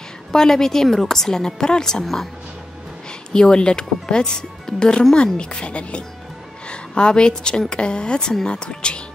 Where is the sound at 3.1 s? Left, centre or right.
Centre.